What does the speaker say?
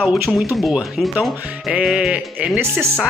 Útil muito boa. Então é necessário.